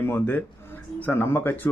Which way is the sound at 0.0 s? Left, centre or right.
Left.